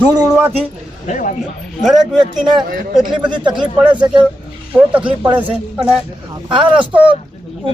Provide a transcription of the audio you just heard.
ધૂળ ઉડવાથી દરેક વ્યક્તિને એટલી બધી તકલીફ પડે છે કે બહુ તકલીફ પડે છે અને આ રસ્તો.